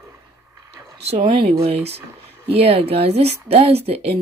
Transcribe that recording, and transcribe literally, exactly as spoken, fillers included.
So anyways, yeah, guys, this that is the end.